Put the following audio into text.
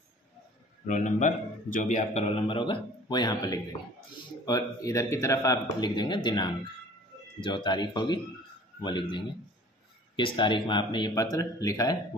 Roll number, जो भी आपका रोल नंबर होगा वो यहाँ पर लिख देंगे। और इधर की तरफ आप लिख देंगे दिनांक, जो तारीख होगी वो लिख देंगे, किस तारीख में आपने ये पत्र लिखा है।